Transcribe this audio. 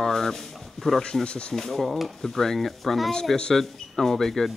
Our production assistant Paul to bring Brandon's spacesuit, and we'll be good.